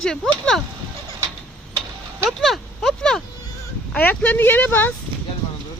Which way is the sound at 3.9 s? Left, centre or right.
Left.